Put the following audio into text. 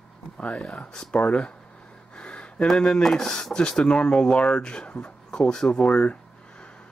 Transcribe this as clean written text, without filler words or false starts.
My Sparta. And then these, just the normal large Cold Steel Warrior.